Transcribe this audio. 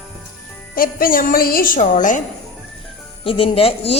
ഇപ്പം നമ്മൾ ഈ ഷോള് ഇതിന്റെ ഈ